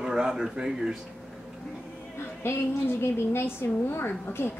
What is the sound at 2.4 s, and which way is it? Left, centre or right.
A woman's voice, left.